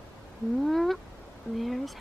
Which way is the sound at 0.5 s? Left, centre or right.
Centre.